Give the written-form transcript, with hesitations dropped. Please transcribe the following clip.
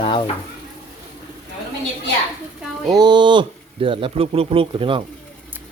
าว ไม่เงียเตี้ย โอ้ เดือดแล้วพลุกพลุกพลุกกับพี่น้อง